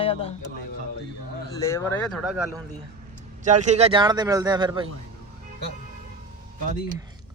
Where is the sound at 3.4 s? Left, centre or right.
Right.